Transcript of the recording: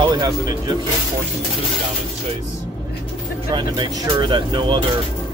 Probably has an Egyptian forcing food down his face, trying to make sure that no other